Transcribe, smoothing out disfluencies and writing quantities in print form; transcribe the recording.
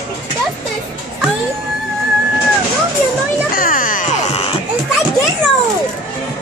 Está yellow.